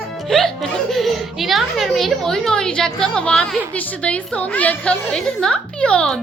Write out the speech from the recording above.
İnanmıyorum, Elif oyun oynayacaktı ama vampir dişli dayısı onu yakaladı. Elif, ne yapıyorsun?